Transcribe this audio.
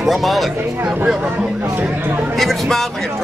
Rumologist, a real rumologist. Even smiles like a